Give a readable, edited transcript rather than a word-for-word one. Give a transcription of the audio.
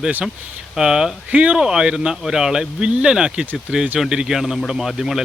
ഉദ്ദേശം ഹീറോ ആയിരുന്ന ഒരാളെ വില്ലനാക്കി ചിത്രീകരിച്ചുകൊണ്ടിരിക്കുകയാണ് നമ്മുടെ മാധ്യമങ്ങൾ.